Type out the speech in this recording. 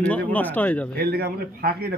নষ্ট হয়ে যাবে। এর লেগে আমরা ফাঁকি।